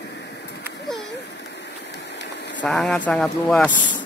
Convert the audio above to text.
Sangat-sangat luas.